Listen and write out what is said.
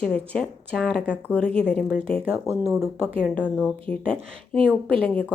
വെച്ച് ചാറൊക്കെ കുറുകി വരുമ്പോഴത്തേക്ക് ഒന്നുകൂടി ഉപ്പൊക്കെ ഉണ്ടോ എന്ന് നോക്കിയിട്ട്, ഇനി ഉപ്പില്ലെങ്കിൽ.